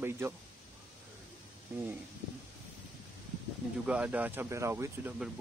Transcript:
Hijau. Ini juga ada cabai rawit sudah berbuah.